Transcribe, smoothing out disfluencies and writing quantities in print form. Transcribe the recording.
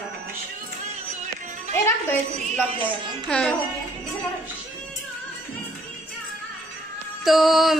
ये रख दो, ये लग जाएगा। हाँ। तो।